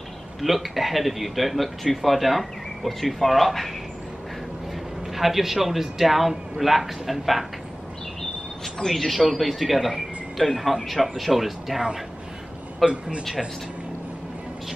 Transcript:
Look ahead of you. Don't look too far down or too far up. Have your shoulders down, relaxed and back. Squeeze your shoulder blades together. Don't hunch up the shoulders down. Open the chest.